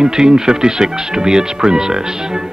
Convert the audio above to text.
1956 to be its princess.